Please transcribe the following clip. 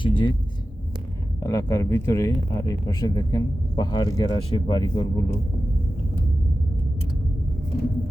মসজিদ এলাকার ভিতরে। আর এই পাশে দেখেন পাহাড় ঘেরা সেই বাড়িঘরগুলো।